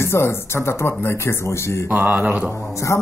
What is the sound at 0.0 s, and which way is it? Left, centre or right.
Speech, left.